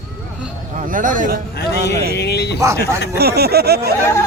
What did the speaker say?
అన్నాడా లేదా?